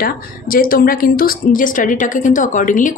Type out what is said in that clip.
যে তোমরা কিন্তু নিজের স্টাডিটাকে কিন্তু অ্যাকর্ডিংলি।